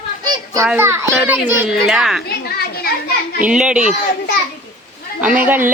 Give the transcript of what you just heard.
പഴുത്തതില്ല. ഇല്ലടി അമിക.